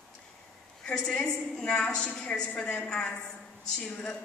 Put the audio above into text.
Her students now she cares for them as she